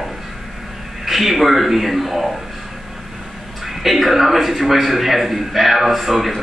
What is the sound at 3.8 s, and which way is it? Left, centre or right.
A man's voice, centre.